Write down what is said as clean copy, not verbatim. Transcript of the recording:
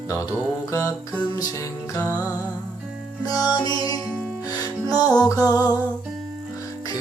너도 가끔 생각나니 뭐가.